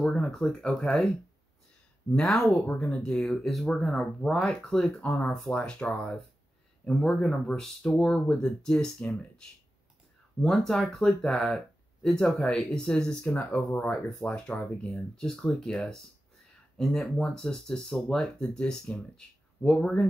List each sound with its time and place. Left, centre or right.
0.0 s speech: centre
2.1 s speech: centre